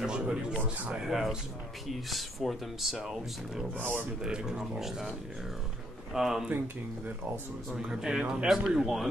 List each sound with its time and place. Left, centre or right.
0.0 s speech: centre
1.0 s speech: centre
6.1 s speech: centre
7.7 s speech: centre